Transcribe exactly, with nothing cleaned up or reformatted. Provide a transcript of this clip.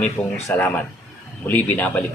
Pong salamat. Muli binabalik.